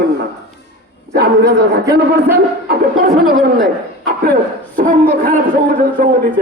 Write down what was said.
না যে আমি রেজাল্ট কেন করছেন? আপনি পড়াশোনা করেন নাই, আপনি সঙ্গ খারাপ সঙ্গ দিয়েছেন।